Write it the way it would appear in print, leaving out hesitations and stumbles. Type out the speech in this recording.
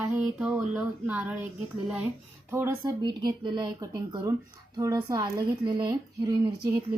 आहे इथं ओलं नारळ एक घेतलेलं आहे, थोडंसं बीट घेतलेलं आहे कटिंग करून, थोडंसं आलं घेतलेलं आहे, हिरवी मिरची घेतलेली.